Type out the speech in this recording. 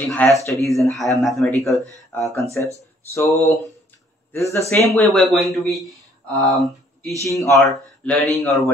Higher studies and higher mathematical concepts. So this is the same way we are going to be teaching or learning or.